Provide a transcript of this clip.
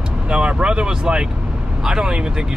Now, my brother was like, I don't even think you